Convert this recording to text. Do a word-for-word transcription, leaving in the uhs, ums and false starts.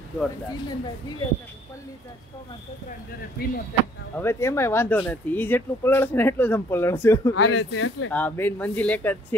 જોરદાર. ચિંતનભાઈ પીવે છે તો પલ્લી જાય તો મારા છોકરાને ઘરે ભીનો થાય. હવે તેમાંય વાંધો નથી, ઈ જેટલું પલળશે ને એટલું જ અમે પલળશું. હારે છે એટલે. હા, બેન મંજિલ એક જ છે.